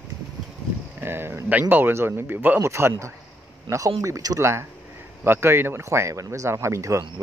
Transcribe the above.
Đánh bầu lên rồi nó bị vỡ một phần thôi, nó không bị chút lá và cây nó vẫn khỏe, vẫn ra hoa bình thường.